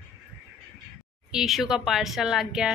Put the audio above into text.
ईशू का पार्सल आ गया।